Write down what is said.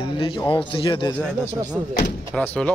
56 ga dedi, adashmasam. Prostoylar.